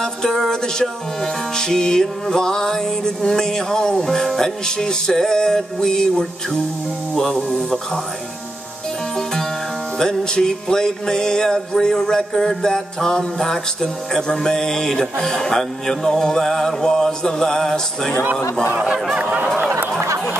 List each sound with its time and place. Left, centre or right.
0.0 s music: centre
9.9 s music: centre
18.2 s speech: right
19.1 s a sound: right